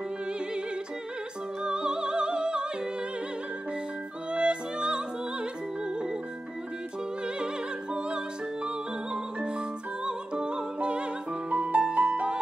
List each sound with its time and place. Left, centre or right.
1.6 s music: right
4.3 s music: right
7.3 s music: right